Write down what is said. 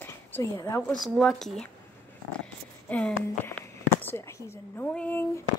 So yeah, that was lucky. And so yeah, he's annoying.